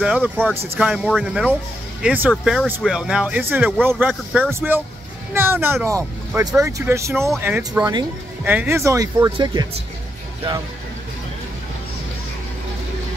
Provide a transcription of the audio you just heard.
At other parks, it's kind of more in the middle, is their Ferris wheel. Now, is it a world record Ferris wheel? No, not at all. But it's very traditional and it's running, and it is only 4 tickets. So.